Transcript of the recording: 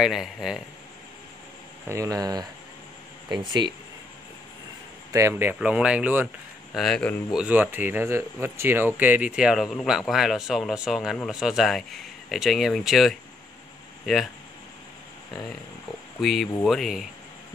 Này đấy. Nói chung là cành xịn, tem đẹp long lanh luôn. Đấy, còn bộ ruột thì nó rất chi là ok, đi theo là lúc nào cũng có hai lò xo, một lò xo ngắn, một lò xo dài để cho anh em mình chơi. Yeah. Đấy, bộ quy búa thì.